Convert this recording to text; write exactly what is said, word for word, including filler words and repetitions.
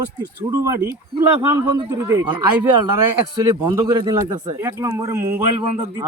বস্তির ছোট বাড়ি ফুলা ফান বন্ধ করে দেয়। আইপিএল ডারে অ্যাকচুয়ালি বন্ধ করে দিন লাগতেছে। এক নম্বরে মোবাইল বন্ধ দিতে।